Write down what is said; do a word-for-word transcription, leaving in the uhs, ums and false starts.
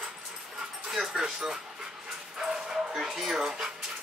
Here, Crystal. Good heel.